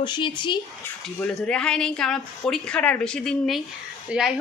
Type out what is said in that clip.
বসিয়েছি, ছুটি বলে তো রেহাই নেই, কারণ পরীক্ষার আর বেশি দিন নেই। তো যাই হোক।